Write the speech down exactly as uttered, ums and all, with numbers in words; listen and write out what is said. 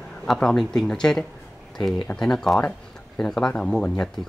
Aprom linh tinh nó chết đấy, thì em thấy nó có đấy. Cho nên các bác nào mua bản Nhật thì.